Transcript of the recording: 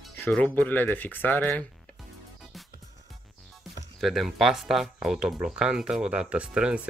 Șuruburile de fixare. Vedem pasta autoblocantă, odată strânse.